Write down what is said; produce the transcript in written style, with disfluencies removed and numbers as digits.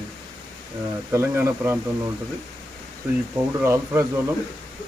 తెలంగాణ ప్రాంతంలో ఉంటుంది. సో ఈ పౌడర్ ఆల్ఫ్రాజోలం.